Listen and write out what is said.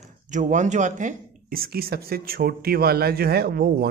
जो 1 जो आते हैं इसकी सबसे छोटी वाला जो है वो 1।